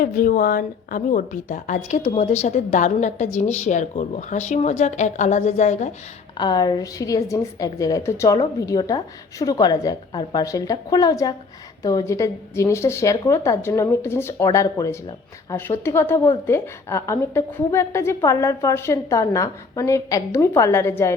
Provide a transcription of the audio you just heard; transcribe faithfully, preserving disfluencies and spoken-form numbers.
Everyone, আমি অর্পিতা। আজকে তোমাদের সাথে দারুণ একটা জিনিস শেয়ার করব। হাসি মজাক এক আলাদা জায়গায় আর সিরিয়াস জিনিস এক জায়গায়। তো চলো ভিডিওটা শুরু করা যাক আর পার্সেলটা খোলাও যাক। তো যেটা জিনিসটা শেয়ার করবো তার জন্য আমি একটা জিনিস অর্ডার করেছিলাম। আর সত্যি কথা বলতে আমি একটা খুব একটা যে পার্লার পার্সন তা না, মানে একদমই পার্লারে যাই।